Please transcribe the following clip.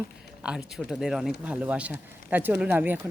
আর ছোটদের অনেক ভালোবাসা। তা চলুন আমি এখন।